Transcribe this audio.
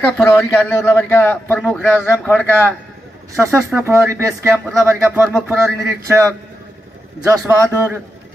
प्रहरी कार्यालय उर्लाबारीका प्रमुख राजाराम खड्का, सशस्त्र प्रहरी बेस क्याम्प उर्लाबारीका प्रमुख प्रहरी निरीक्षक जसबहादुर।